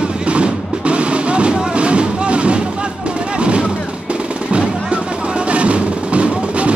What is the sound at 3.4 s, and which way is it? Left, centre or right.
Artillery fire, right.